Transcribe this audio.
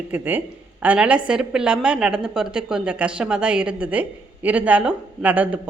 இருக்குது. அதனால் செருப்பு இல்லாமல் நடந்து போகிறதுக்கு கொஞ்சம் கஷ்டமாக தான் இருந்தது. இருந்தாலும் நடந்து.